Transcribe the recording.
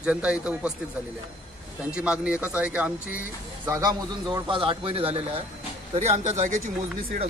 जनता इथं उपस्थित झालेली आहे. त्यांची मागणी एकच आहे की आमची जागा मोजून जवळपास 8 महिने झालेले आहे, तरी आमच्या जागेची मोजणी सीट.